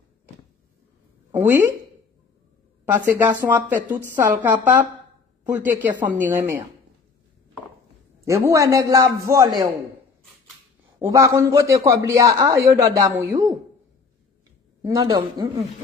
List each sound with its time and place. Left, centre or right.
2.8 s a man's voice: centre
8.3 s a man's voice: centre
11.0 s a man's voice: centre
14.8 s a man's voice: centre